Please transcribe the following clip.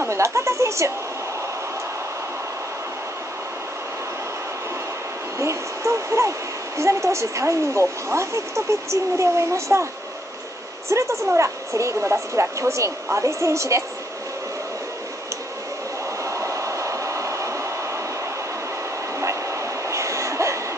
ム中田選手。レフトフライ。藤浪投手3イニングをパーフェクトピッチングで終えました。するとその裏、セ・リーグの打席は巨人阿部選手です。うまい。